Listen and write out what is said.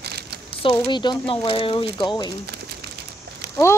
So we don't know where we going. Oh,